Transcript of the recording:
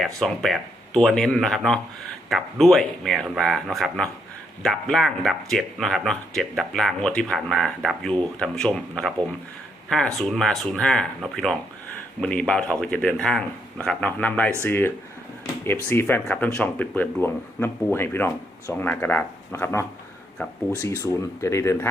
828 ตัวเน้นนะครับเนาะกลับด้วยแม่คนว่าเนาะครับเนาะดับล่างดับ7นะครับเนาะ7ดับล่างงวดที่ผ่านมาดับอยู่ท่านผู้ชมนะครับผม 50 มา 05เนาะพี่น้อง มื้อนี้บ่าวเฒ่าก็จะเดินทางนะครับเนาะนำรายซื้อ FC แฟนคลับทั้งช่องไปเปิดดวงน้ำปูให้พี่น้องสองหน้ากระดาษนะครับเนาะครับปู 40 จะได้เดินทาง